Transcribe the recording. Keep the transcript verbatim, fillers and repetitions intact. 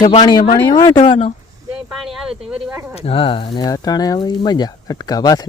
પાણી પાણી વાઢવાનો. પાણી આવે તો વળી વાઢવાનું. હા, અને અટાણે હવે ઈ મજા કટકા પાથરી.